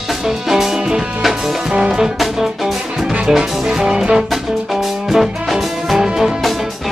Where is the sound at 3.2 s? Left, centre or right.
Centre.